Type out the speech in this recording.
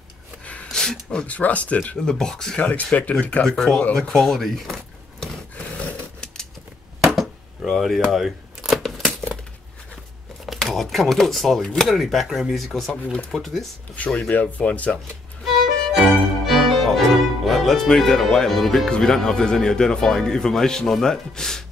Oh, it's rusted. In the box. You can't expect it to cut very well. The quality. Rightio. Oh, come on, do it slowly. We got any background music or something we can put to this? I'm sure you'll be able to find something. Oh, well, let's move that away a little bit because we don't know if there's any identifying information on that.